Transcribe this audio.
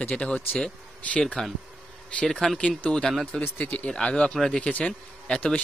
যেটা হচ্ছে শের খান। শের খান কিন্তু জান্নাত ফেব্রিক্স থেকে এর আগেও আপনারা দেখেছেন, এত বেশি।